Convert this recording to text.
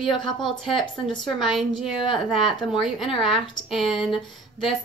You a couple tips and just remind you that the more you interact in this